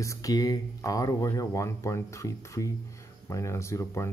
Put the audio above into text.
Is KR over here 1.33 minus 0.